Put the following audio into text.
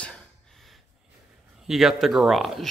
You got the garage.